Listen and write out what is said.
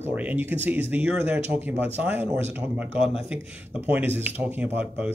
Glory. And you can see, is the your there talking about Zion or is it talking about God? And I think the point is it's talking about both.